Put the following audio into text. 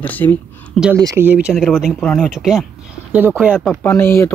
इधर से भी जल्दी इसके ये भी चेंज करवा देंगे, पुराने हो चुके हैं। ये देखो यार पापा ने ये।